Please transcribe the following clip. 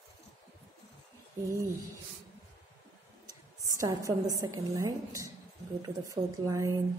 E. Start from the second line, go to the fourth line.